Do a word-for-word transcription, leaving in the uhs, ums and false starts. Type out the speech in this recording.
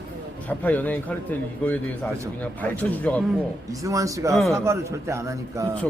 좌파 연예인 카르텔 이거에 대해서 아주 그냥 파헤쳐 주셔갖고 이승환 씨가 응. 사과를 절대 안 하니까. 그렇죠.